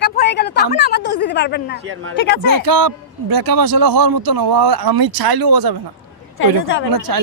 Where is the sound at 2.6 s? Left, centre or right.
Right.